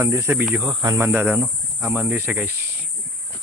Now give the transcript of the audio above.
મંદિર છે બીજું હો, હનુમાન દાદાનું આ મંદિર છે ગાઈસ.